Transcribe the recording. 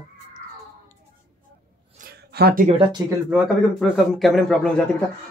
हाँ ठीक है बेटा, ठीक है, कभी कभी कैमरे में प्रॉब्लम हो जाती है बेटा।